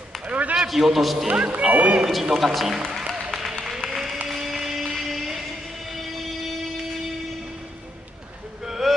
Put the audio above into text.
引き落として青い富士の勝ち。